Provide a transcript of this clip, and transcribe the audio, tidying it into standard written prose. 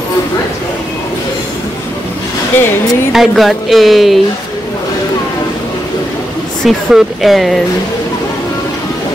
I got a seafood and